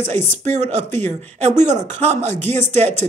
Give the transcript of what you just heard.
A spirit of fear, and we're going to come against that today.